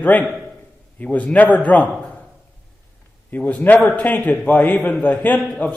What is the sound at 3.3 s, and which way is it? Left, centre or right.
A man's voice, centre.